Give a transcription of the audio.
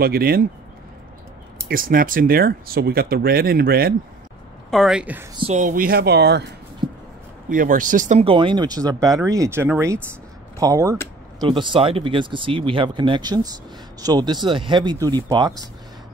Plug it in. It snaps in there. So we got the red and red. All right, so we have our system going, which is our battery. It generates power through the side. If you guys can see, we have connections. So this is a heavy duty box.